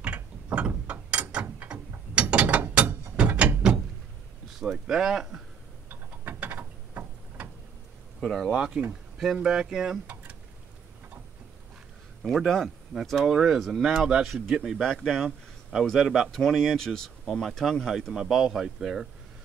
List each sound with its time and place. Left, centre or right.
0.0 s ratchet: right
3.2 s a sound: right
4.6 s speech: centre
5.9 s a sound: right
8.2 s speech: centre
8.5 s speech: centre
12.2 s speech: centre
14.8 s a man's voice: centre